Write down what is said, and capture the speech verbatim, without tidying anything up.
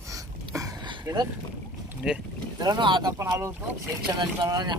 केलं? मित्रांनो, आज आपण आलो होतो शेखच्या. आणि.